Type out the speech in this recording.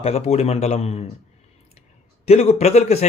పెదపూడి మండలం. తెలుగు ప్రజలకు.